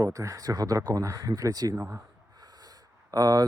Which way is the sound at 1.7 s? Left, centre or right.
Right.